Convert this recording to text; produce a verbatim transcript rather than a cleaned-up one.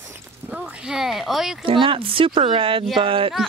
Okay, or you can let They're not super red, but yeah, not.